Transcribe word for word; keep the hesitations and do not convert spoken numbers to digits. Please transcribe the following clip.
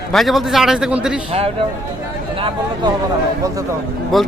ভাই যে বলতেছে আঠাশ থেকে উনত্রিশ। হ্যাঁ, ওটা না বললে তো হবে না ভাই, বলতে তো হবে। বলতে।